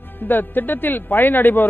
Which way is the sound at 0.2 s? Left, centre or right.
Left.